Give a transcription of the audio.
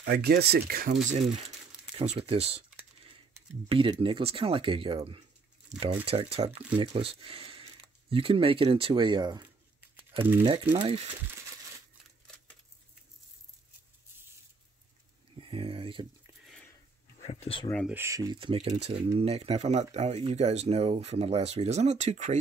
I guess it comes with this beaded necklace, kind of like a Dogtag type necklace. You can make it into a neck knife. Yeah, you could wrap this around the sheath, make it into a neck knife. I'm not, you guys know from my last videos, I'm not too crazy.